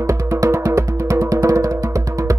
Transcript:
(no speech)